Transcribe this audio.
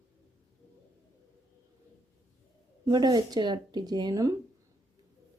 ഇവിടെ വെച്ച് കട്ട് ചെയ്യണം.